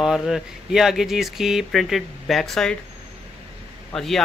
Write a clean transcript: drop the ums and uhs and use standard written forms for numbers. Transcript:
और ये आगे जी इसकी printed back side और ये।